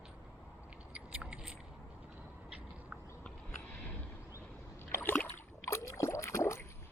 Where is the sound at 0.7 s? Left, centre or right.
Centre.